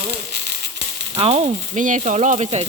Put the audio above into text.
เอาแม่ใหญ่สอล่อไปใส่